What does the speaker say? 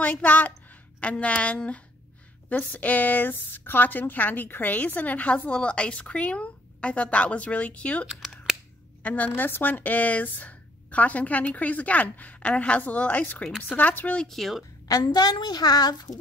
Like that. And then this is Cotton Candy Craze, and it has a little ice cream. I thought that was really cute. And then this one is Cotton Candy Craze again, and it has a little ice cream. So that's really cute. And then we have